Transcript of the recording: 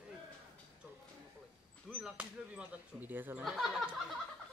Video চলে।